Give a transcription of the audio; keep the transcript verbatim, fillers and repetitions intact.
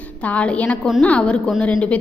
தாள் எனக்கு ஒன்று அவருக்கு ஒன்று, ரெண்டு பேர்.